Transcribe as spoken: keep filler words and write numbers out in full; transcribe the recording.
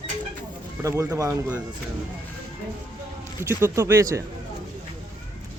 ওটা বলতে বারণ করেছে স্যার। কিছু তথ্য পেয়েছে?